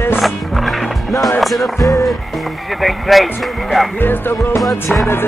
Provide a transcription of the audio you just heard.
Now it's in a fit. You're doing great. Here's the robot.